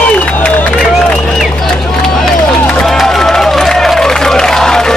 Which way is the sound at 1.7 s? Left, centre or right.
Left.